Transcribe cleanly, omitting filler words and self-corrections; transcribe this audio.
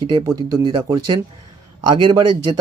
প্রতিদ্বন্দ্বিতা করছেন। আগেরবারের জেতা।